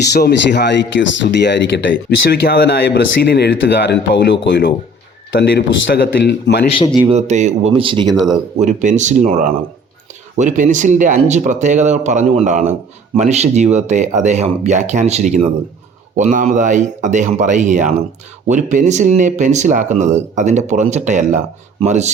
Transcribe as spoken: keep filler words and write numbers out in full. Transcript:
ഈശോ മിശിഹായിക്ക് സ്തുതിയായിരിക്കട്ടെ. വിശ്വവിഖ്യാതനായ ബ്രസീലിയൻ എഴുത്തുകാരൻ പൗലോ കൊയ്ലോ തന്റെ ഒരു പുസ്തകത്തിൽ മനുഷ്യജീവിതത്തെ ഉപമിച്ചിരിക്കുന്നത് ഒരു പെൻസിലിനോടാണ്. ഒരു പെൻസിലിന്റെ അഞ്ച് പ്രത്യേകതകൾ പറഞ്ഞുകൊണ്ടാണ് മനുഷ്യജീവിതത്തെ അദ്ദേഹം വ്യാഖ്യാനിച്ചിരിക്കുന്നത്. ഒന്നാമതായി അദ്ദേഹം പറയുകയാണ്, ഒരു പെൻസിലിനെ പെൻസിലാക്കുന്നത് അതിന്റെ പുറംചട്ടയല്ല, മറിച്ച്.